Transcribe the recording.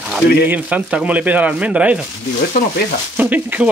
Virgen Santa, ¿cómo le pesa la almendra eso? Digo, esto no pesa.